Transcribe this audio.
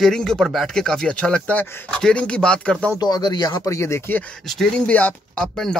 Steering के ऊपर बैठ के काफ़ी अच्छा लगता है। स्टीयरिंग की बात करता हूं तो अगर यहाँ पर ये देखिए, स्टीयरिंग भी आप अप एंड